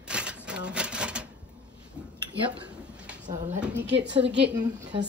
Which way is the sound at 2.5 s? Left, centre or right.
Centre.